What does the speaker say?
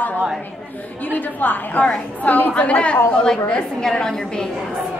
Fly. You need to fly. All right. So I'm gonna go like this and get it on your bangs.